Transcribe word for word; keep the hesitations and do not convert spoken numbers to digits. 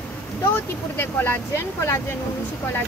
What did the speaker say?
Două tipuri de colagen, colagen unu și colagen.